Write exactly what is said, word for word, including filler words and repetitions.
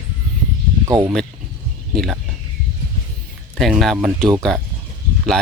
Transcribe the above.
เก้าเม็ด นี่แหละ แท่งน้ำบรรจุกะ